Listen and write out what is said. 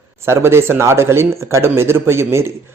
சர்வதேச நாடுகளின் கடும் எதிர்ப்பையும் மீறி